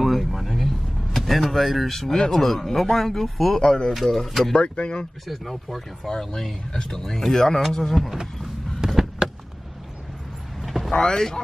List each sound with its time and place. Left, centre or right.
0.0 s vehicle: centre
1.9 s speech: centre
4.6 s speech: left
5.3 s speech: centre
6.0 s speech: centre
8.4 s a sound: centre
10.6 s vehicle: centre
10.9 s speech: left